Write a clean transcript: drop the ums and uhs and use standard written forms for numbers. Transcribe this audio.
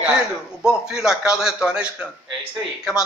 O bom filho a casa retorna, é isso, cara? É isso aí. Quer mandar